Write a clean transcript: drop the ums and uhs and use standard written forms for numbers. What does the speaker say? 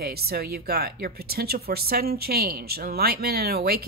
Okay, so you've got your potential for sudden change, enlightenment and awakening.